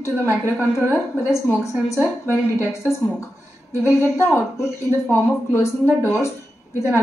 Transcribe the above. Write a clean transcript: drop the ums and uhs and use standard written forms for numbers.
To the microcontroller by the smoke sensor when it detects the smoke. We will get the output in the form of closing the doors with an